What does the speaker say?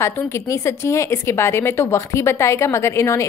खातून कितनी सच्ची हैं इसके बारे में तो वक्त ही बताएगा, मगर इन्होंने।